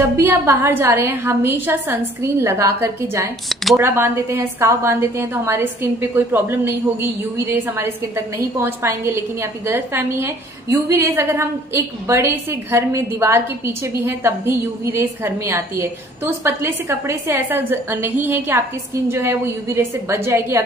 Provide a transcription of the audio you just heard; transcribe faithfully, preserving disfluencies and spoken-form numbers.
जब भी आप बाहर जा रहे हैं हमेशा सनस्क्रीन लगा करके जाएं। बोरा बांध देते हैं, स्कार्फ बांध देते हैं तो हमारे स्किन पे कोई प्रॉब्लम नहीं होगी, यूवी रेज हमारे स्किन तक नहीं पहुंच पाएंगे। लेकिन ये आपकी गलतफहमी है। यूवी रेज अगर हम एक बड़े से घर में दीवार के पीछे भी हैं तब भी यूवी रेज घर में आती है। तो उस पतले से कपड़े से ऐसा नहीं है कि आपकी स्किन जो है वो यूवी रेज से बच जाएगी।